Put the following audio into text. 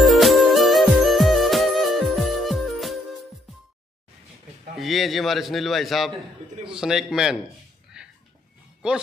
ये जी हमारे सुनील भाई साहब, स्नेक मैन। कौन?